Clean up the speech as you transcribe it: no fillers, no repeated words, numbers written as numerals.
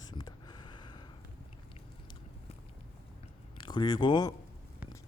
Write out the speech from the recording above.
있습니다. 그리고